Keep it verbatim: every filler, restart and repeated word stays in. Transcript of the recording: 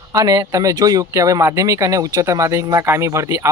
અને તમે જોયું કે હવે માધ્યમિક અને ઉચ્ચતર માધ્યમિકમાં કાયમી ભરતી.